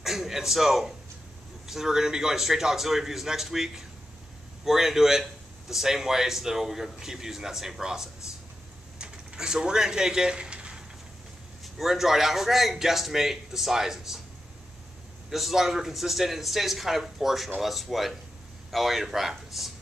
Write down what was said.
And so, since we're going to be going straight to auxiliary views next week, we're going to do it the same way so that we're going to keep using that same process. So we're going to take it, we're going to draw it out, and we're going to guesstimate the sizes. Just as long as we're consistent and it stays kind of proportional, that's what I want you to practice.